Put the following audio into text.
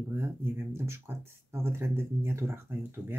Nie wiem, na przykład nowe trendy w miniaturach na YouTubie.